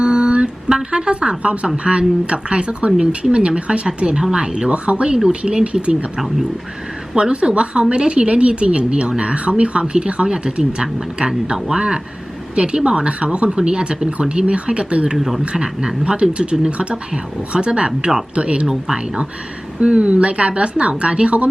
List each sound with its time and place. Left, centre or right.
0.0 s mantra: right
0.9 s speech: right
4.1 s speech: right
7.2 s speech: right
10.2 s speech: right
13.6 s speech: right
15.5 s speech: right
18.6 s speech: centre
18.9 s speech: right